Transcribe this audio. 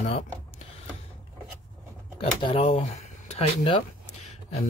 Up. Got that all tightened up. And